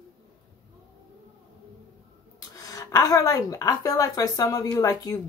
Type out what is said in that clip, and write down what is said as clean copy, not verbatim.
I heard like, I feel like for some of you, like you